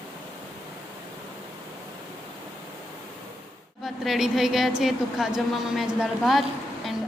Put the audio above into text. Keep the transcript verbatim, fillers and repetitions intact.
ભાત રેડી થઈ ગયા છે, તો ખા જમવામાં મેં આજે દાળ ભાત એન્ડ.